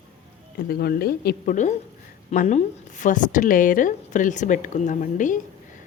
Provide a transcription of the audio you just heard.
ఇదిగోండి, ఇప్పుడు మనం first layer frills పెట్టుకుందామండి.